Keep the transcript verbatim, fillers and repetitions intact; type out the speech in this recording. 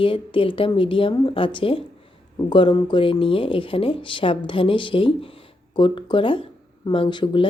তেলটা মিডিয়াম আছে গরম করে নিয়ে এখানে সাবধানে সেই কোট করা মাংসগুলা।